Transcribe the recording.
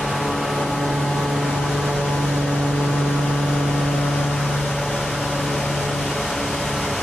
(no speech)